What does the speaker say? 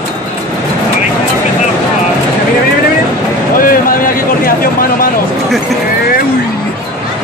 Mira, mira, mira, mira. Oye, madre mía, qué coordinación mano a mano. Uy.